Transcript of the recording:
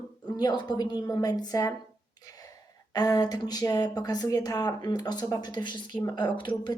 W nieodpowiednim momencie. Tak mi się pokazuje ta osoba przede wszystkim, o którą pytam.